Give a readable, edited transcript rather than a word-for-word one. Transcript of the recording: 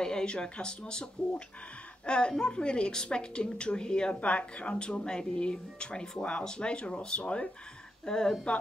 Asia customer support, not really expecting to hear back until maybe 24 hours later or so, but